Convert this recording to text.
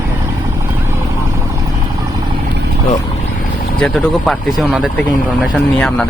তো যতটুকু পারতেছি ওনাদের থেকে ইনফরমেশন নিয়ে আপনাদের।